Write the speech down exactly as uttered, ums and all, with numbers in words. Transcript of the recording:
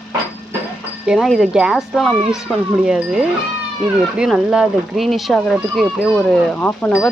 ஏன்னா இது கேஸ்லாம் நம்ம யூஸ் பண்ண முடியாது. இது எப்படியும் நல்லா அது க்ரீனிஷ் ஆகிறதுக்கு எப்படியும் ஒரு of an hour.